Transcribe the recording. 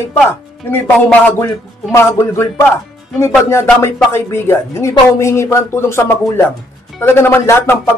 Pa, yung iba humahagulgol pa, yung iba dinadamay pa kaibigan, yung iba humihingi pa ng tulong sa magulang. Talaga naman lahat ng